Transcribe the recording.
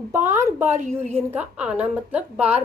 बार बार urine का आना, मतलब बार।